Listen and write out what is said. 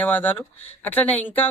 ధన్యవాదాలు. అట్లనే ఇంకా.